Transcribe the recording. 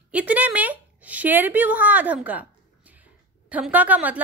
इतने में शेर भी वहां आ धमका। धमका का मतलब।